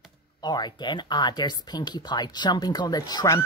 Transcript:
Alright then, there's Pinkie Pie jumping on the trampoline.